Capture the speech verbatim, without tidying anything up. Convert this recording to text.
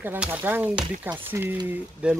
Kadang-kadang dikasih.